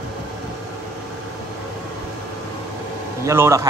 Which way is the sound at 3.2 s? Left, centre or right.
Centre.